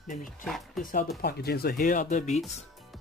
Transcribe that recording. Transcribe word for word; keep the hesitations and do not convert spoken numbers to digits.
Let me take this out of the packaging. So here are the Beats.